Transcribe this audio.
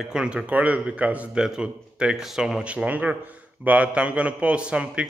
I couldn't record it because that would take so much longer, but I'm gonna post some pictures.